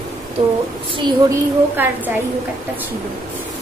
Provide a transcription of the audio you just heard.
তো শ্রীহরি হোক আর যাই হোক একটা ছিল।